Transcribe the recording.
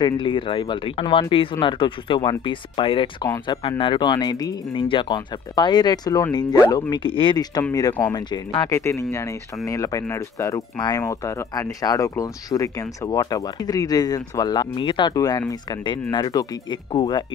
Friendly rivalry. And One Piece Naruto చూస్తే One Piece pirates concept and Naruto అనేది ninja concept. Pirates లో నింజాలో మీకు ఏది ఇష్టం మీరే కామెంట్ చేయండి. నాకైతే నింజానే ఇష్టం. నీళ్ళపైన నడుస్తారు, మాయమవుతారు and shadow clones, shurikens, whatever. ఈ 3 రీజన్స్ వల్ల మిగతా 2 యానిమీస్ కంటే నరుటోకి ఎక్కువగా